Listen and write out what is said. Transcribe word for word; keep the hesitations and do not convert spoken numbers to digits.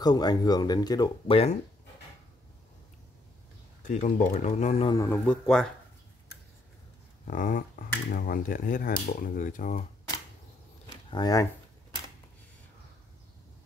Không ảnh hưởng đến cái độ bén khi con bòi nó nó nó nó bước qua. Đó, là hoàn thiện hết hai bộ này gửi cho hai anh.